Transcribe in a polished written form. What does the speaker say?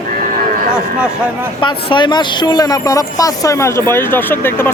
5 মাস, 6 মাস। 5-6 মাস। শুনলেন আপনারা, 5-6 মাস বয়স। দর্শক দেখতে পাচ্ছেন।